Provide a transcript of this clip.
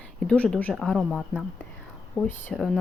І дуже-дуже ароматна. Ось.